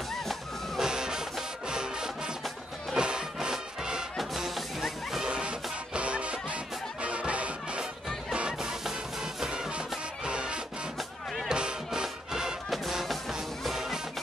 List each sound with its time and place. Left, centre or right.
0.7 s music: right
5.9 s music: right
10.2 s music: right
12.6 s music: centre